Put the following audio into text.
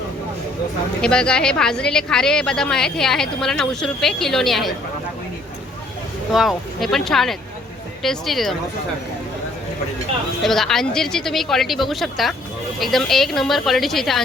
हे बघा, हे भाजलेले खारे बदाम आहेत. हे आहे तुम्हाला 900 रुपये किलोनी आहेत. वाव, हे पण छान आहेत, टेस्टी एकदम. हे बघा, अंजीरची तुम्ही क्वालिटी बघू शकता, एकदम एक नंबर क्वालिटीची इथे.